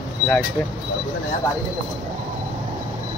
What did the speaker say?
घाट पे।